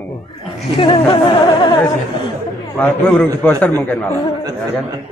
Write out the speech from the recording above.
Malah gue urung di poster mungkin malah, ya kan?